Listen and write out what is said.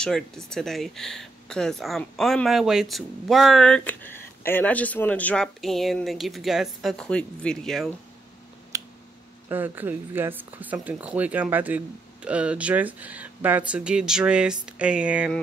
Short this today because I'm on my way to work and I just want to drop in and give you guys a quick video. Give you guys something quick. I'm about to get dressed and